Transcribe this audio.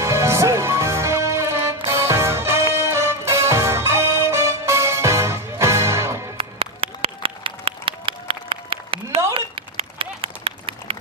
直れ。